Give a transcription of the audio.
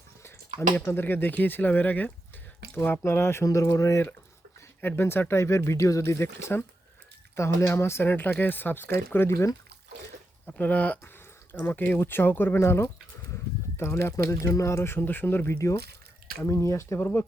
আমি আপনাদেরকে দেখিয়েছিলাম এর আগে। তো আপনারা সুন্দরবনের অ্যাডভেঞ্চার টাইপের ভিডিও যদি দেখতে চান তাহলে আমার চ্যানেলটাকে সাবস্ক্রাইব করে দিবেন। আপনারা আমাকে উৎসাহ করবেন আরও, তাহলে আপনাদের জন্য আরও সুন্দর সুন্দর ভিডিও আমি নিয়ে আসতে পারবো।